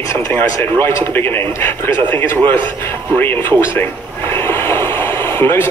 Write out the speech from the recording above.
Something I said right at the beginning, because I think it's worth reinforcing. Most